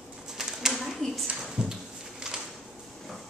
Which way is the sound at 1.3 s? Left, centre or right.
Centre.